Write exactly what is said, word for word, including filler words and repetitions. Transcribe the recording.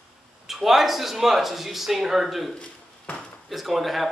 Twice as much as you've seen her do is going to happen.